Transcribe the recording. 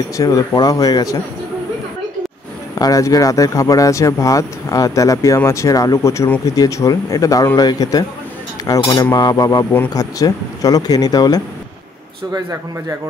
দেখছে, ওদের পড়া হয়ে গেছে। আর আজকে রাতের খাবারে আছে ভাত আর তেলাপিয়া মাছের আলু কচুরমুখী দিয়ে ঝোল, এটা দারুণ লাগে খেতে। আর ওখানে মা বাবা বোন খাচ্ছে, চলো খেয়ে নি তাহলে। সো গাইজ, এখন বাজে 11।